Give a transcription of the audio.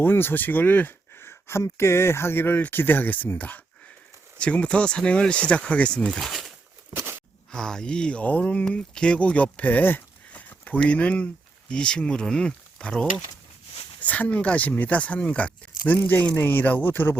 좋은 소식을 함께 하기를 기대하겠습니다. 지금부터 산행을 시작하겠습니다. 이 얼음 계곡 옆에 보이는 이 식물은 바로 산갓입니다. 산갓. 는쟁이냉이라고 들어보셨죠?